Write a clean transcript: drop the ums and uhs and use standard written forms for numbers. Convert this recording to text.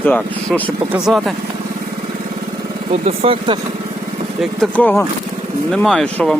Так, що ще показати? По дефектах, як такого, немає що вам.